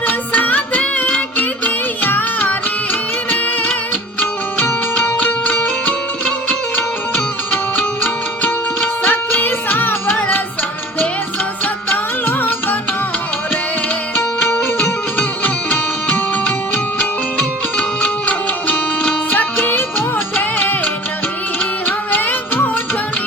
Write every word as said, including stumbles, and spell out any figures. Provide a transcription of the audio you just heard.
સાથે કીધી યારી રે. સખી સાંભળ સંદેશો સતલોકનો રે. સખી ગોઠે નહીં હવે ગોઠની.